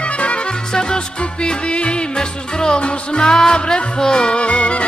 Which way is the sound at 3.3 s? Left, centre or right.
Left.